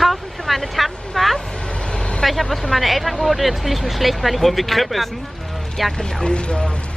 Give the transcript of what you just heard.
Kaufen für meine Tanten was, weil ich habe was für meine Eltern geholt und jetzt fühle ich mich schlecht, weil ich Wollen wir Crepe essen? Ja, können wir auch.